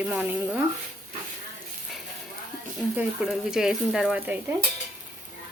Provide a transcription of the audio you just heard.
Morning. ఇంకా ఇప్పుడు ఇవి చేసిన తర్వాత అయితే.